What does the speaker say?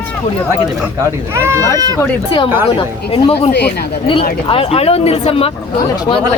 ಆಗಿದೆ madam, card ಇದೆ. ಮಾಡಿಸ್ಕೊಡಿ. ಆ ಮಗುನ, ಹೆಣ್ಮಗುನ ಅಳೋದ್ ನಿಲ್ಸಮ್ಮ.